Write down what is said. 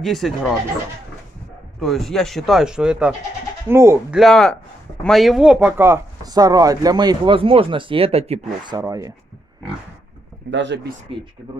10 градусов. То есть я считаю, что это, ну, для моего пока сарая, для моих возможностей, это тепло в сарае. Даже без печки, друзья.